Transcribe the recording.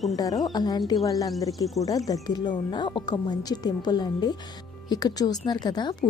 ఉంటారో అలాంటి వాళ్ళందరికీ కూడా దగ్గరలో ఉన్న ఒక మంచి టెంపుల్ అండి. ఇక్కడ చూస్తున్నారు కదా.